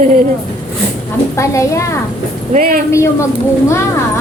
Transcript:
Ampalaya. We. Kami yung magbunga.